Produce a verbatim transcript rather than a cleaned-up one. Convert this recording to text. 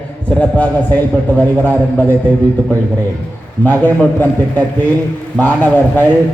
சிறப்பாக செயல்பட்டு வருகிறார் என்பதை தெரிவித்துக் கொள்கிறேன். மகிழ்முற்றம் திட்டத்தில் மாணவர்கள்.